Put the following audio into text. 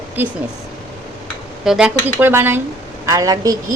কিশমিশ। তো দেখো কি করে বানাই। আর লাগবে ঘি।